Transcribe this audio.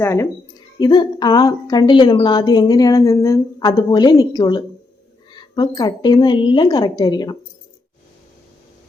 ഇത് ആ കണ്ടില്ലേ, നമ്മൾ ആദ്യം എങ്ങനെയാണ് നിന്ന് അതുപോലെ നിൽക്കുള്ളൂ. അപ്പോൾ കട്ട് ചെയ്യുന്നതെല്ലാം കറക്റ്റായിരിക്കണം.